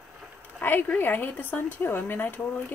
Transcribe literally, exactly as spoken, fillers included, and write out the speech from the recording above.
I agree. I hate the sun too. I mean, I totally get